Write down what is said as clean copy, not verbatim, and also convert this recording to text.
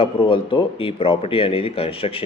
అప్రూవల్తో ఈ ప్రాపర్టీ అనేది కన్స్ట్రక్షన్.